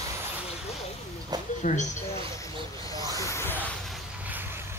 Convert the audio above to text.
First.